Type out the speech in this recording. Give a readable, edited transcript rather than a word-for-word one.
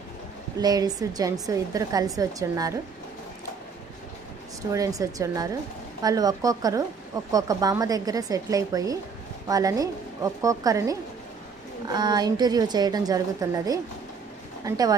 Ladies gents ఇద్దరు కలిసి వచ్చి ఉన్నారు. స్టూడెంట్స్ వచ్చి ఉన్నారు. వాళ్ళు ఒక్కొక్కరు ఒక్కొక్క బొమ్మ దగ్గర సెటిల్ అయిపోయి వాళ్ళని ఒక్కొక్కరిని ఇంటర్వ్యూ చేయడం జరుగుతున్నది. అంటే.